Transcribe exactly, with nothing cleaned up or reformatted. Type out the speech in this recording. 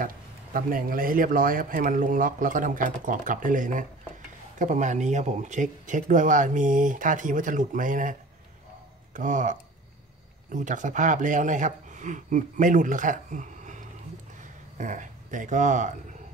ตำแหน่งอะไรให้เรียบร้อยครับ ให้มันลงล็อกแล้วก็ทำการประกอบกลับได้เลยนะ ก็ประมาณนี้ครับผมเช็คเช็คด้วยว่ามีท่าทีว่าจะหลุดไหมนะ ก็ ดูจากสภาพแล้วนะครับ ไม่หลุดแล้วครับ อ่าแต่ก็